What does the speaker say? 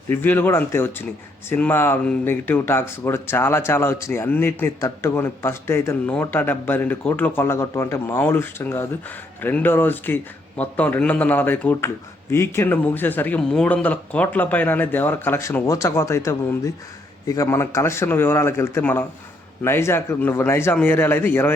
రివ్యూలు కూడా అంతే వచ్చినాయి. Cinema negative talks కూడా చాలా చాలా వచ్చినాయి. అన్నిటిని తట్టుకొని ఫస్ట్ అయితే 172 కోట్లు కొల్లగొట్టడం అంటే మామూలు విషయం కాదు. రెండో రోజుకి మొత్తం 240 కోట్లు. వీకెండ్ ముగిసేసరికి 300 కోట్ల పైననే దేవర కలెక్షన్ ఊచకోత అయితే ఉంది. ఇక మన కలెక్షన్ వివరాలకు వెళ్తే మన నైజాం ఏరియాలో అయితే 20.